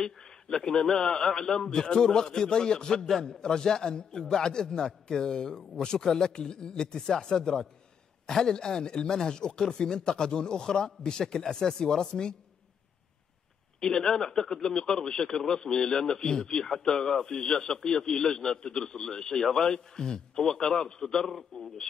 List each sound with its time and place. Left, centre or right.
0.0 s a man's voice: centre
13.7 s a man's voice: centre